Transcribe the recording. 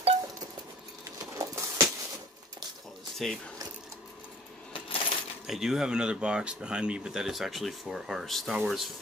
All this tape. I do have another box behind me, but that is actually for our Star Wars